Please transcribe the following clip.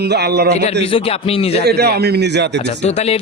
আল্লাহর রহমতে। এটার বীজও কি আপনি নিজে হাতে দেয়া? এটা আমি নিজে হাতে দিচ্ছি। আচ্ছা, তো তাহলে।